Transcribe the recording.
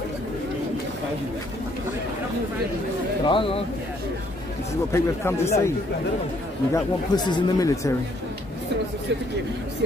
This is what people have come to see. We don't want pussies in the military.